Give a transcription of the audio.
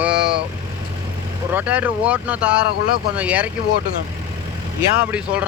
Rotator ஓட்டின தாரக்குள்ளே கொஞ்சம் இறக்கி ஓட்டுங்க. ஏன் அப்படி சொல்கிறேன்?